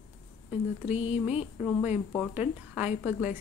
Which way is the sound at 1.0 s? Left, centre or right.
Centre.